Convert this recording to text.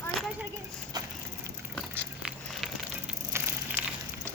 Arkadaşlar gelin.